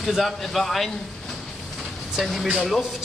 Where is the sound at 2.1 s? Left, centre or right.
Centre.